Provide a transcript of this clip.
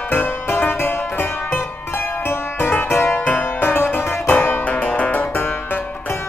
(no speech)